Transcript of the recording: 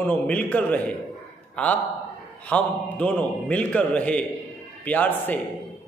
दोनों मिलकर रहे, आप हम दोनों मिलकर रहे प्यार से।